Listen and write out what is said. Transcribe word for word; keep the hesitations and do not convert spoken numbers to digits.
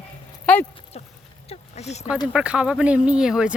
এই কদিন পর খাওয়া মানে এমনি ইয়ে হয়ে যায়।